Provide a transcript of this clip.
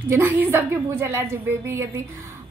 जेनाकि सबके बुझल है जे बेबी यदि।